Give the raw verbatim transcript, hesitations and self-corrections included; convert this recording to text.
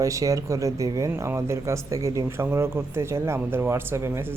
Share করে দিবেন। আমাদের কাছ থেকে ডিম সংগ্রহ করতে চাইলে আমাদের হোয়াটসঅ্যাপে মেসেজ।